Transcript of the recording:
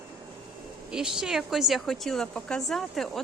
І ще якось я хотіла показати.